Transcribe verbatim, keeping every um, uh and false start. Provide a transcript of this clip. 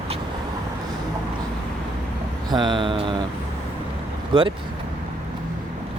Ha. Garip.